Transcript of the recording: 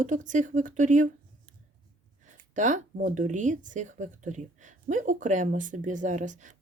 Цих векторів та модулі цих векторів. Ми окремо собі зараз.